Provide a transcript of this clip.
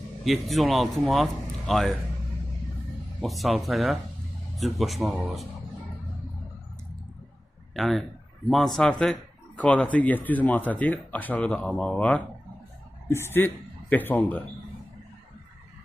716 manat ayı. 36 aya cüb qoşmaq olur. Yəni mansartı kvadratı 700 manata deyil, aşağı da almaq olar. Üstü betondur.